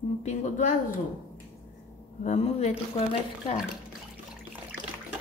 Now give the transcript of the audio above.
Um pingo do azul. Vamos ver que cor vai ficar.